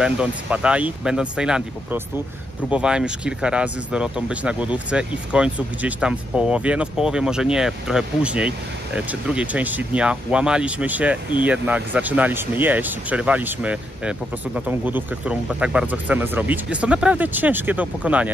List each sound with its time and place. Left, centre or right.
0.0 s speech: centre